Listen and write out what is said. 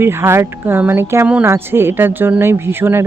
Heart মানে কেমন আছে এটার জন্যই ভীষণ।